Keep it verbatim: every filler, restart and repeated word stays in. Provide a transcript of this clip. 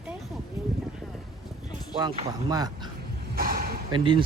ได้ของเร็วอีกต่างหาก ใครที่ กว้างขวางมาก เป็นดิน